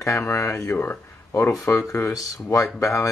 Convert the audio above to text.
Camera, your autofocus, white balance.